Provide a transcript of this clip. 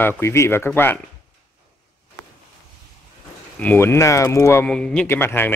Quý vị và các bạn muốn mua những cái mặt hàng này.